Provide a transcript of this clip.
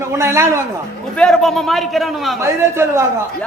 உன்னை என்னன்னு வாங்க? குபேர பொம்மை மாறிக்கிறான்னு வாங்க. மயிரே சொல்லுவாங்க.